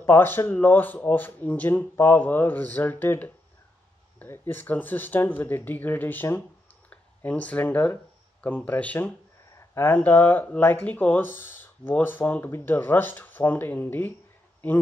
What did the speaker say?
Partial loss of engine power resulted is consistent with the degradation in cylinder compression, and the likely cause was found to be the rust formed in the engine.